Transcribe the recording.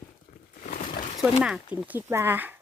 ส่วนมากติ๋มคิดว่า